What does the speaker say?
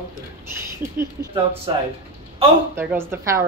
It's outside. Oh! There goes the power.